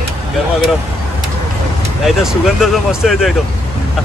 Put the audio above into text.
गरमागरम. नाही तर सुगंध जो मस्त येतो एकदम.